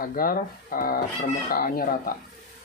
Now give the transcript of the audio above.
Agar permukaannya rata.